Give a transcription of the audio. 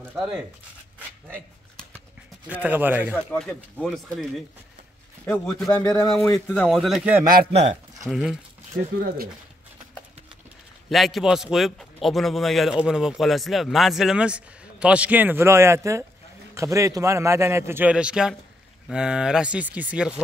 Qarang. Qitig'i bor ekan. Aka, bonus qilaylik. O'tib ham beraman 17 dan, Odil aka, mardman. Ketaveradi. Like bosib qo'yib, obuna bo'lmaganlar obuna bo'lib qolasizlar. Manzilimiz Toshkent viloyati Qibray tumani madaniyatda joylashgan Rossiyskiy sigir.